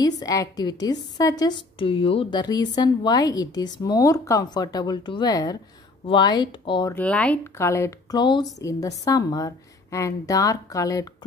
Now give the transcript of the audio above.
These activities suggest to you the reason why it is more comfortable to wear white or light colored clothes in the summer and dark colored.